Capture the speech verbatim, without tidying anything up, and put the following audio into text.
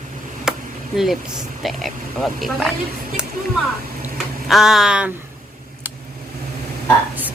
Lipstick. O, diba? Bagay lipstick mo, ma. Um, ah,